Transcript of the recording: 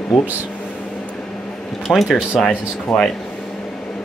Whoops. The pointer size is quite.